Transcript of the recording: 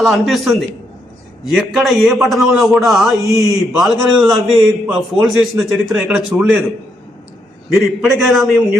అలా అనిపిస్తుంది. ఎక్కడ ఏ పట్టణంలో కూడా ఈ బాల్కనీలు అవి ఫోల్డ్ చేసిన చరిత్ర ఎక్కడ చూడలేదు. మీరు ఇప్పటికైనా మేము.